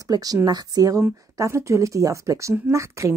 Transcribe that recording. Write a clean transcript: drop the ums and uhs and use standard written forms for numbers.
Youthplexion Nachtserum darf natürlich die Youthplexion Nachtcreme.